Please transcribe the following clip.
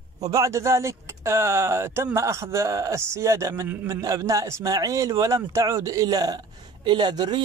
وبعد ذلك تم أخذ السيادة من أبناء إسماعيل، ولم تعد إلى ذرية.